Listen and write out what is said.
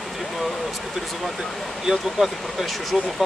Потрібно госпіталізувати. Є адвокатом про те, що жодного.